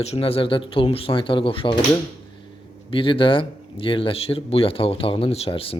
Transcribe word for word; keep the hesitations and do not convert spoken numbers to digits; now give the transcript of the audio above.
Üçün nəzərdə tutulmuş sanitar qovşağıdır. Biri də yerləşir bu yataq otağının içərisində.